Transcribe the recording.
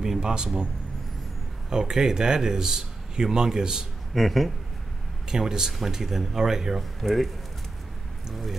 Be impossible. Okay, that is humongous. Can't wait to stick my teeth in. All right, Hero. Ready? Oh, yeah.